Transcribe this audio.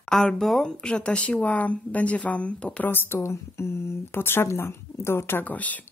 Albo że ta siła będzie Wam po prostu potrzebna do czegoś.